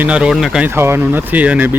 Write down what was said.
એના રોડને કંઈ થવાનું નથી અને.